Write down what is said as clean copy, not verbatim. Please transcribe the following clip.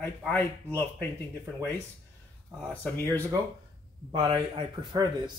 I love painting different ways some years ago, but I prefer this.